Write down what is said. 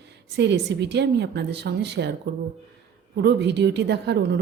সেই রেসিপিটি আমি আপনাদের সঙ্গে শেয়ার করব। পুরো ভিডিওটি দেখার অনুরোধ।